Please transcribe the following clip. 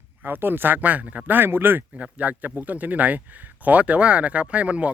เอาต้นสักมานะครับได้หมดเลยนะครับอยากจะปลูกต้นชนิดไหน ขอแต่ว่านะครับให้มันเหมาะ